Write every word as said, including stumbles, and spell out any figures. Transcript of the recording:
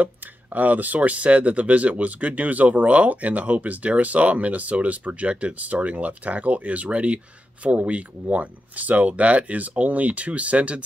Uh, the source said that the visit was good news overall, and the hope is Darrisaw, Minnesota's projected starting left tackle, is ready for week one. So that is only two sentences.